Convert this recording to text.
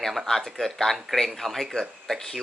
เนี่ยมันอาจจะเกิดการเกร็งทำให้เกิดตะคริว